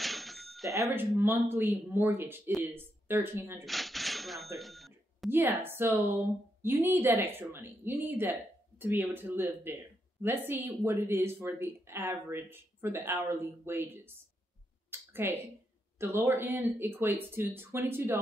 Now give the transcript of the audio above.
The average monthly mortgage is $1,300, around $1,300. Yeah, so you need that extra money. You need that to be able to live there. Let's see what it is for the average, for the hourly wages. Okay, the lower end equates to $22.